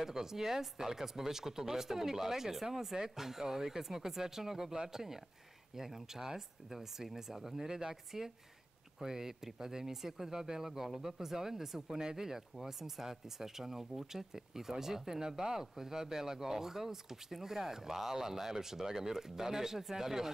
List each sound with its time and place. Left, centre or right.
0.0 s speech: centre